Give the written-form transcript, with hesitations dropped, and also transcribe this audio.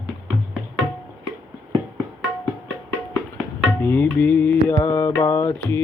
নিবিয়া বাঁচি।